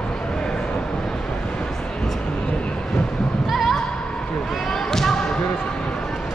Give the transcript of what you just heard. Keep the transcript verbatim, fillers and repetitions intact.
对对，我觉得是。